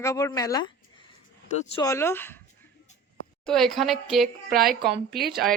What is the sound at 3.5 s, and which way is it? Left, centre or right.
Speech, centre.